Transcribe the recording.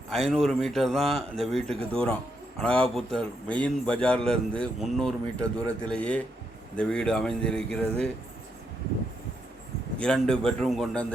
500 metre தான் இந்த வீட்டுக்கு தூரம். அனகாபுத்தூர் மெயின் பஜார்லேருந்து 300 மீட்டர் தூரத்திலேயே இந்த வீடு அமைந்திருக்கிறது. 2 பெட்ரூம் கொண்ட இந்த